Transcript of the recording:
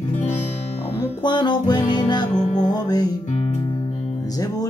Omukwano gwe nina gugwo baby, nze.